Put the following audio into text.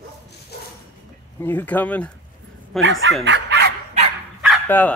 You coming? Winston. Bella.